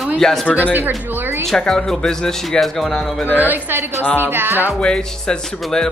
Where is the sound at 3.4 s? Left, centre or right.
Right.